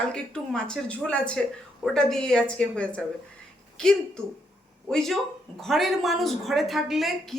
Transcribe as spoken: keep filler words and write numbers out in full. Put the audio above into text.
কালকে একটু মাছের ঝোল আছে, ওটা দিয়ে আজকে হয়ে যাবে। কিন্তু ওই যে ঘরের মানুষ ঘরে থাকলে কি।